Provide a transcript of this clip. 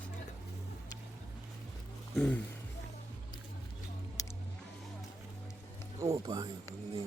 Опа.